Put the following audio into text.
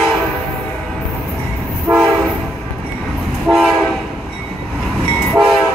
(no speech)